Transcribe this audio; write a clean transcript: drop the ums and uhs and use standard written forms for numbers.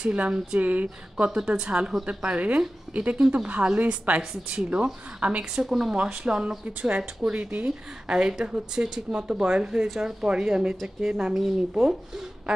ছিলাম যে কতটা ঝাল হতে পারে। এটা কিন্তু ভালোই স্পাইসি ছিল। আমি এক্সট্রা কোনো মশলা অন্য কিছু অ্যাড করিনি। আর এটা হচ্ছে ঠিকমতো বয়েল হয়ে যাওয়ার পরই আমি এটাকে নামিয়ে নিব। আর